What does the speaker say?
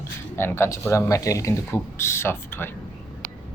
And Kanchipuram material কিন্তু খুব soft হয়।